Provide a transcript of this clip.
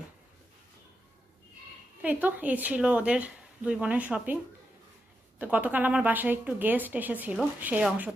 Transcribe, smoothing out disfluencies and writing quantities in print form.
তো এই ছিল ওদের দুই বোনের শপিং। তো গতকাল আমার বাসায় একটু গেস্ট এসেছিল, সেই অংশটা।